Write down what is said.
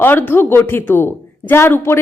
অর্ধগঠিত, যার উপরে।